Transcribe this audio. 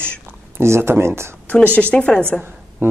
Exatamente. Tu nasceste em França?